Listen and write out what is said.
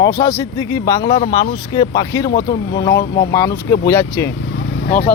নওশাদ সিদ্দিকী বাংলার মানুষকে পাখির মতো মানুষকে বোঝাচ্ছে। নওশাদ।